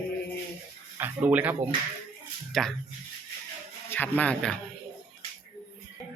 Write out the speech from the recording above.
อ่ะดูเลยครับผม จ้ะ ชัดมากจ้ะ